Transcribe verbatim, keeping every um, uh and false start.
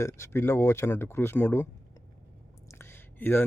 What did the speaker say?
స్పీడ్లో పోవచ్చు అన్నట్టు క్రూజ్ మోడు. ఇది.